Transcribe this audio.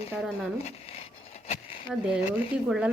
ఉంటారు అన్నాను. ఆ దేవుడికి గుళ్ళ.